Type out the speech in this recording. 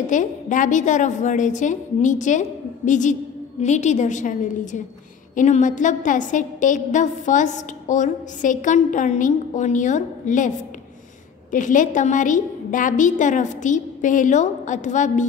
તે ડાબી તરફ વળે છે. નીચે બીજી લીટી દર્શાવેલી છે. એનો મતલબ થશે, "Take the first or second turning on your left." એટલે તમારી ડાબી તરફથી પહેલો અથવા.